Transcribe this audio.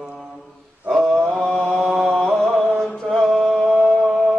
Anta.